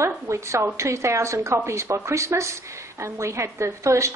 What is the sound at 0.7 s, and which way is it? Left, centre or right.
A woman's voice, right.